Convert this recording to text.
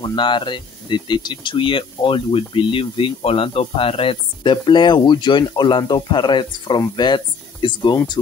Monare, the 32-year-old, will be leaving Orlando Pirates. The player who joined Orlando Pirates from Wits is going to